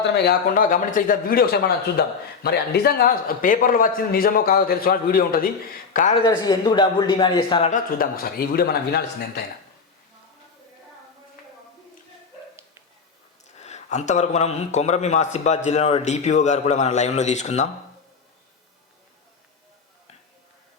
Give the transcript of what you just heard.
మాత్రమే కాకుండా గమనించే వీడియో ఒకసారి మనం చూద్దాం. మరి నిజంగా పేపర్లో వచ్చింది నిజమో కాదో తెలుసుకోవాలి, వీడియో ఉంటుంది. కార్యదర్శి ఎందుకు డబ్బులు డిమాండ్ చేస్తారంట చూద్దాం ఒకసారి. ఈ వీడియో మనం వినాల్సింది ఎంతైనా. అంతవరకు మనం కొమరంభీం ఆసిఫాబాద్ జిల్లాలో డిపిఓ గారు కూడా మన లైవ్లో తీసుకుందాం.